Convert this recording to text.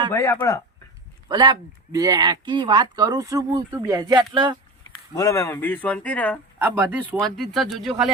ભાઈ આપડે. ભલે બેકી વાત કરું છું હું, તું બેજે એટલે. બોલો મહેમાન, બીજી શાંતિ ને? આ બધી શાંતિ જ છે, જોજો ખાલી.